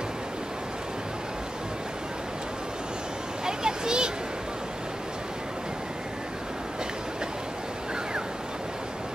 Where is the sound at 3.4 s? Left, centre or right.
Right.